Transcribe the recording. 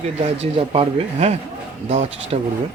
যা যে যা পারবে, হ্যাঁ, দেওয়ার চেষ্টা করবে।